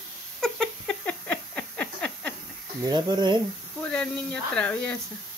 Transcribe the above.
Mira, pero Pura niña traviesa.